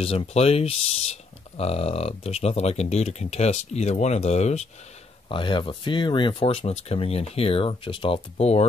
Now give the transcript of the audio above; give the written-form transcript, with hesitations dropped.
Is in place. There's nothing I can do to contest either one of those. I have a few reinforcements coming in here just off the board.